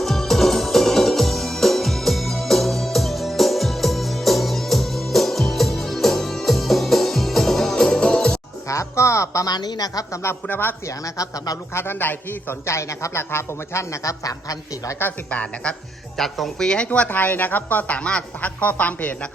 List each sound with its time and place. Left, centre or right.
0.0 s music: centre
8.6 s a sound: left
10.4 s a man's voice: left
10.8 s speech: left
11.7 s a man's voice: left
12.6 s a man's voice: left
15.3 s a woman's voice: centre
16.1 s a woman's voice: centre
17.1 s a woman's voice: left